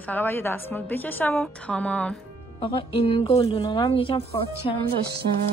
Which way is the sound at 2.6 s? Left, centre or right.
Centre.